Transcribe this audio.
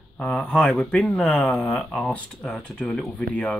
Hi, we've been asked to do a little video.